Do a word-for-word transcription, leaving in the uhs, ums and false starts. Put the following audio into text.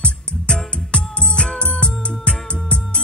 (no speech)